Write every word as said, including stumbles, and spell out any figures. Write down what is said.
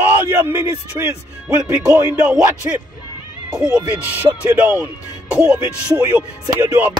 All your ministries will be going down. Watch it. COVID shut you down. COVID show you, say you don't have